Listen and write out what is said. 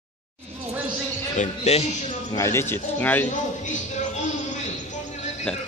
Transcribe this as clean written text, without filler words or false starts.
ឃើញទេថ្ងៃនេះជាថ្ងៃដែល